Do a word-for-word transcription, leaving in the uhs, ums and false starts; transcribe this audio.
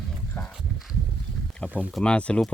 ครับผมก็มาสรุป